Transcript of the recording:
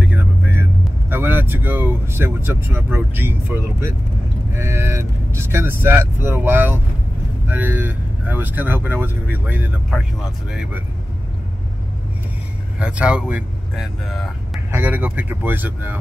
Picking up a van. I went out to go say what's up to my bro Gene for a little bit and just kind of sat for a little while. I was kind of hoping I wasn't going to be laying in a parking lot today, but that's how it went. And I got to go pick the boys up now.